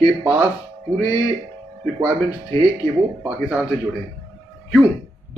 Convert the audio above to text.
के पास पूरे रिक्वायरमेंट्स थे कि वो पाकिस्तान से जुड़े। क्यों?